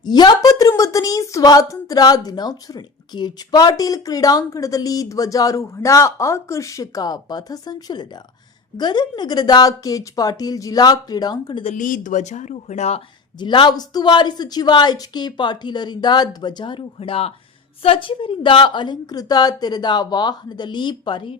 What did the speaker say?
79ನೇ ಸ್ವಾತಂತ್ರ್ಯ ದಿನಾಚರಣೆ. ಕೆಎಚ್ ಪಾಟೀಲ್ ಕ್ರೀಡಾಂಗಣದಲ್ಲಿ ಧ್ವಜಾರೋಹಣ, ಆಕರ್ಷಕ ಪಥಸಂಚಲನ. ಗದಗ ನಗರದ ಕೆಎಚ್ ಪಾಟೀಲ್ ಜಿಲ್ಲಾ ಕ್ರೀಡಾಂಗಣದಲ್ಲಿ ಧ್ವಜಾರೋಹಣ. ಜಿಲ್ಲಾ ಉಸ್ತುವಾರಿ ಸಚಿವ ಎಚ್ಕೆ ಪಾಟೀಲರಿಂದ ಧ್ವಜಾರೋಹಣ. ಸಚಿವರಿಂದ ಅಲಂಕೃತ ತೆರೆದ ವಾಹನದಲ್ಲಿ ಪರೇಡ್.